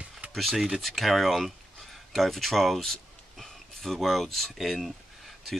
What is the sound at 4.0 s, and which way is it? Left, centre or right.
Speech, centre.